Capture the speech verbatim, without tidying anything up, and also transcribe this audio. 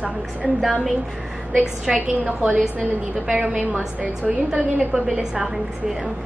Sa akin kasi ang daming like striking na colors na nandito pero may mustard. So, yun talaga yung nagpabili sa akin kasi ang